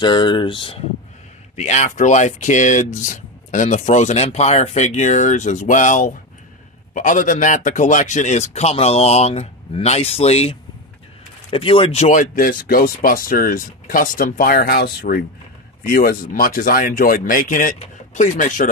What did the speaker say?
The Afterlife Kids, and then the Frozen Empire figures as well. But other than that, the collection is coming along nicely. If you enjoyed this Ghostbusters custom firehouse review as much as I enjoyed making it, please make sure to